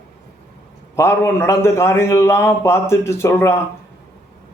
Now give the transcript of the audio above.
பார்வோன் நடந்த காரியங்கள்லாம் பார்த்துட்டு சொல்கிறான்.